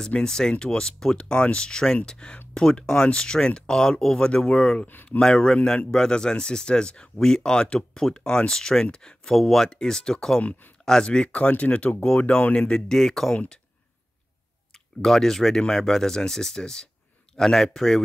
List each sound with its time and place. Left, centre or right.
0.2 s speech: centre
4.8 s speech: left
5.2 s speech: centre
15.0 s speech: centre